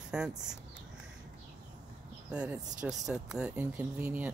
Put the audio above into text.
Fence, but it's just at the inconvenient.